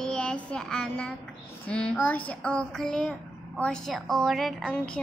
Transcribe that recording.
ऐ से ऐनक, ओ से ओखली, ओ से औरत।